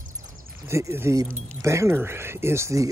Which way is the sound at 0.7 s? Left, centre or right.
Right.